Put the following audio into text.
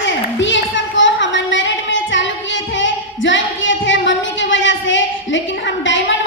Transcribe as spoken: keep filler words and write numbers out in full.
D action को हम unmarried में चालू किए थे, ज्वाइन किए थे मम्मी के वजह से, लेकिन हम डायमंड।